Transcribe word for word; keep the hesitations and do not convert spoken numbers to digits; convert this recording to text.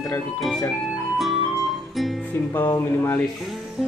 Interior kitchen set simple, minimalis.